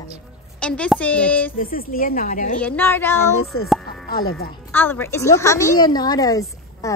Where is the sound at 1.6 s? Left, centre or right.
Left.